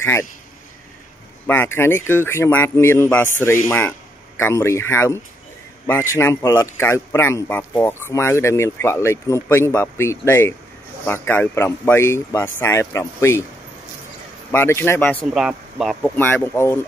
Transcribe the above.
ខេត្តបាទថ្ងៃនេះគឺខ្ញុំបាទមានបាទសេរីម៉ាកកាមរីហើមបាទឆ្នាំផលិត95បាទពណ៌ខ្មៅដែលមានផ្លាកលេខភ្នំពេញបាទ 2D បាទ98បាទ47បាទដូច្នេះបាទសម្រាប់បាទពុកម៉ែបងប្អូន។